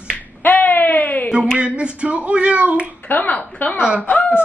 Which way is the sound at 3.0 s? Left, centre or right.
Left.